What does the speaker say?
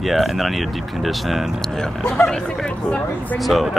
Yeah, and then I need a deep condition. And, yeah. Okay, cool. So.